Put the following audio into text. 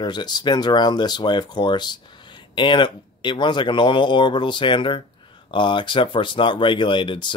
It spins around this way, of course, and it runs like a normal orbital sander, except for it's not regulated.